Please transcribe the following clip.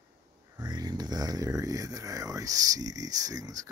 Right into that area that I always see these things.